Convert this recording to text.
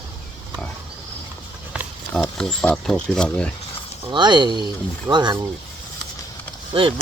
ปาดโทษ ปาดโทษพี่น้องเอ้ย โอ้ย ว่าหัน เอ้ย